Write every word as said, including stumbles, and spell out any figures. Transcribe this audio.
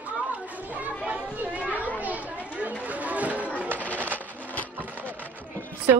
So